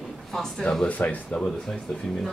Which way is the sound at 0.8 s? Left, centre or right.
Left.